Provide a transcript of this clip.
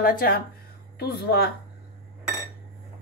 Alacağım. Tuz var.